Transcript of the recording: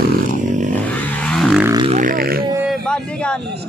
Si Bandingan.